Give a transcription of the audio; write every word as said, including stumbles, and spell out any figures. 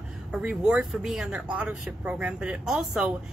a reward for being on their auto ship program, but it also